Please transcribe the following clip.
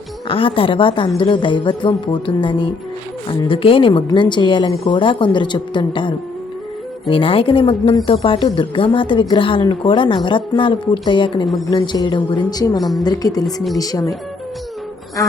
ఆ తర్వాత అందులో దైవత్వం పోతుందని, అందుకే నిమగ్నం చేయాలని కూడా కొందరు చెప్తుంటారు. వినాయక నిమగ్నంతో పాటు దుర్గామాత విగ్రహాలను కూడా నవరత్నాలు పూర్తయ్యాక నిమగ్నం చేయడం గురించి మనందరికీ తెలిసిన విషయమే. ఆ.